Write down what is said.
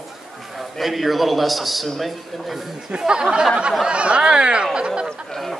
Maybe you're a little less assuming than David.